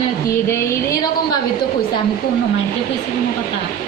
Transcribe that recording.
কি এটা এরকম ভাবে তো কইছে, আমি কোনো মাইন্ডে কইছি কোনো কথা।